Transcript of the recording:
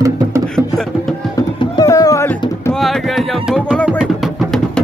Wali. Wali ke jam boko lo koi.